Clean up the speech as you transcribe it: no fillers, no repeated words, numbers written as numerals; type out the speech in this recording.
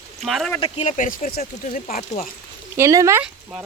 மரவட்டை கீழே பெருசு பெருசாக சுற்றுது, பார்த்து வா. என்னம்மா?